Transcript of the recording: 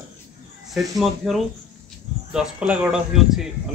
ସେଥିମଧ୍ୟରୁ ଦଶପଲ୍ଲା ଗଡ଼ ହେଉଛି।